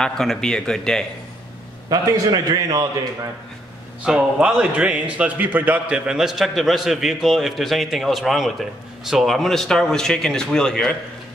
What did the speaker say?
Not going to be a good day. That thing's going to drain all day, man. So while it drains, let's be productive and let's check the rest of the vehicle if there's anything else wrong with it. So I'm going to start with shaking this wheel here.